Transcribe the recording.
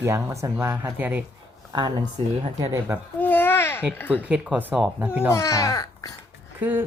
ยงว่าซั่นว่าหาเที่ยได้อ่านหนังสือหาเที่ยได้แบบ เฮ็ดฝึกเฮ็ดข้อสอบนะพี่น้องคะ คือ